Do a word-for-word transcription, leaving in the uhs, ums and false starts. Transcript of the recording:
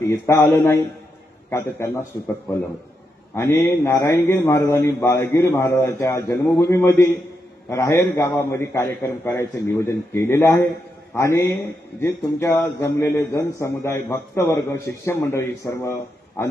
येता आलं नाही का, तर त्यांना सुतक पडलं होतं. आणि नारायणगिरी महाराजांनी बाळगीर महाराजांच्या जन्मभूमीमध्ये राहेर गावामध्ये कार्यक्रम करायचं नियोजन केलेलं आहे. आणि जे तुमच्या जमलेले जनसमुदाय, भक्तवर्ग, शिष्य मंडळी सर्व.